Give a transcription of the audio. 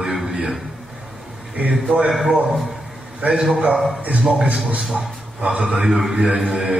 Δύο βιβλία. I to je plod Facebooka iz mog iskustva. Αυτά τα δύο βιβλία είναι